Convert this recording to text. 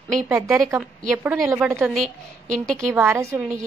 మీ పెద్దరికం ఎప్పుడు నిలబడుతుంది? ఇంటికి వారసుల్ని.